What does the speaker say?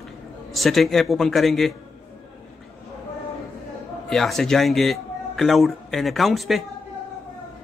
Setting app open करेंगे, यहाँ से जाएंगे cloud and accounts पे।